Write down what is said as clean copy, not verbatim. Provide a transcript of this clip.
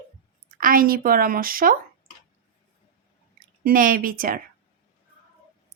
আইনি পরামর্শ, ন্যায় বিচার।